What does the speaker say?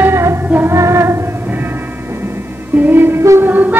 Ku.